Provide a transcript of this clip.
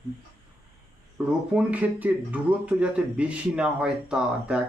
রোপণ ক্ষেত্রে দূরত্ব যাতে বেশি না হয় তা।